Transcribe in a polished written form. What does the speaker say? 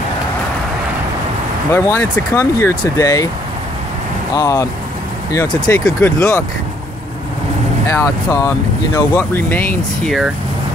But I wanted to come here today, you know, to take a good look at, you know, what remains here.